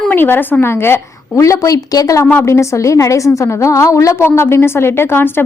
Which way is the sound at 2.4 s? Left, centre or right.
Left.